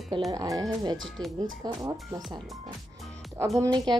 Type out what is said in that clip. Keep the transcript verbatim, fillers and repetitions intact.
Colour आया है vegetables का और मसालों का। तो अब हमने क्या